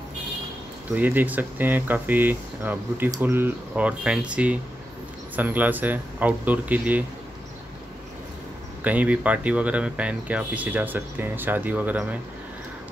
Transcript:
तो ये देख सकते हैं काफ़ी ब्यूटीफुल और फैंसी सनग्लास है आउटडोर के लिए। कहीं भी पार्टी वगैरह में पहन के आप इसे जा सकते हैं, शादी वगैरह में।